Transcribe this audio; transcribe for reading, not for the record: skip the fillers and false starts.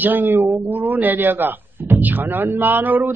생이 옥으로 내려가 천원만으로.